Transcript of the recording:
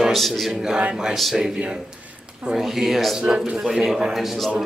Rejoices in God my Savior, for he has looked with favor on his lowly.